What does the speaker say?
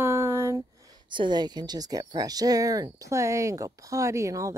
So they can just get fresh air and play and go potty and all that.